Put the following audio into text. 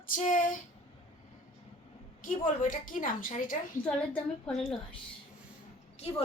হচ্ছে কি বলবো, এটা কি নাম শাড়িটার? জলের দামে ফলের রস। কি বল?